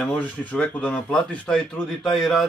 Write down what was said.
Ne možeš ni čoveku da naplatiš taj trud i taj rad.